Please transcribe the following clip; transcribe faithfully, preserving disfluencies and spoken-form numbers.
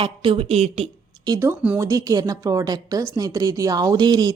Active eighty ಇದು Modi ಕೇರ್ನ product ಸ್ನೇಹಿತರೆ. ಇದು ಯಾವುದೇ ರೀತಿ.